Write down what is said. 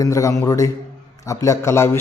रवींद्र गांगुर्डे आपल्या कला.